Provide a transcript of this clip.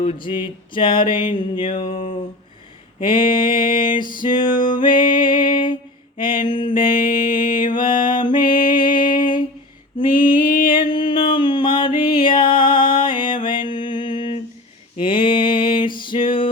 രുചിച്ചറിഞ്ഞു. യേശുവേ എൻ ദൈവമേ, നീ എന്നും മതിയായവൻ. യേശു.